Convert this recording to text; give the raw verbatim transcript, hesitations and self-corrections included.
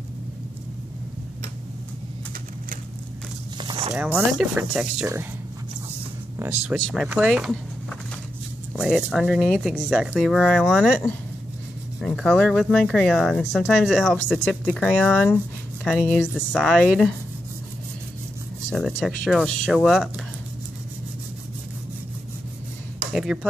Say I want a different texture. I'm gonna switch my plate, lay it underneath exactly where I want it, and color with my crayon. Sometimes it helps to tip the crayon, kinda use the side so the texture will show up. If you're